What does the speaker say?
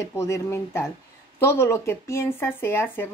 Poder mental. Todo lo que piensas se hace.